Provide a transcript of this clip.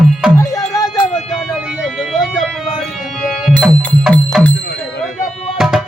ஐயா ராஜாவை காணலையே, இந்த ரோஜா பூ வாடுதுங்க. ரோஜா பூ.